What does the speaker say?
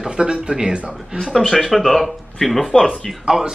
To wtedy to nie jest dobry. Zatem przejdźmy do filmów polskich. A